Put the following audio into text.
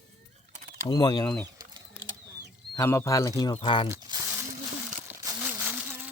มะม่วงหยังนี่ หามพานต์หรือหิมพานต์